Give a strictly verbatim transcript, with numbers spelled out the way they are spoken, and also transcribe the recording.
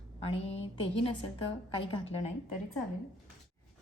आणि तेही नसेल तर काही घातलं नाही तरी चालेल.